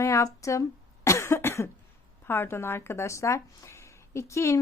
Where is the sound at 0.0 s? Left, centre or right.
Left.